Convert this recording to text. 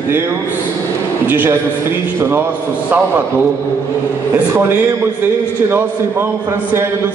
Deus e de Jesus Cristo, nosso Salvador, escolhemos este nosso irmão Franciélio dos